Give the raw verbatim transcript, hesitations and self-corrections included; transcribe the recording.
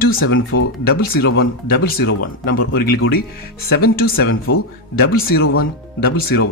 Two seven four double zero one double zero one. Number ഒരിക്കൽ കൂടി seven two seven four double zero one double zero.